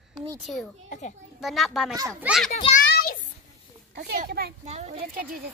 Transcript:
Me too. Okay. But not by myself. Back, guys! Okay, come on. Now we're just gonna do this.